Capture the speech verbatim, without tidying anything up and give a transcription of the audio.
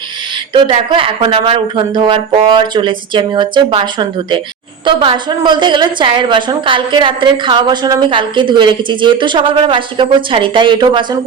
তো দেখো এখন আমার উঠোন ধোয়ার পর চলে এসেছি আমি হচ্ছে বাসন ধুতে। তো বাসন বলতে গেলে চায়ের বাসন, কালকে রাত্রের খাওয়া বাসন আমি কালকে ধুয়ে রেখেছি, যেহেতু সকালবেলা বাসি কাপড় ছাড়ি তাই এঁটো বাসন।